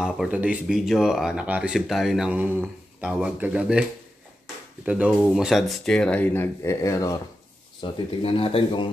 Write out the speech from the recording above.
For today's video, naka-receive tayo ng tawag kagabi. Ito daw massage chair ay nag-e-error. So titignan natin kung